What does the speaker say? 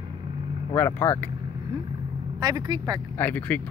We're at a park. Ivy Creek Park. Ivy Creek.